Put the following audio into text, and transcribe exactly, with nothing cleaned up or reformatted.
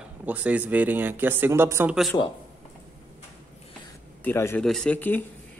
Vocês verem aqui a segunda opção do pessoal. Tirar G dois C aqui.